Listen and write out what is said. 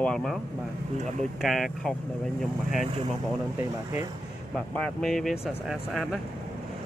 ល់មកបាទគឺអត់ដូចការខុសដែលខ្ញុំបង្ហាញជូនបងប្អូនហ្នឹងទេបាទគេបាទបាតមេវាស្អាតស្អាតណា។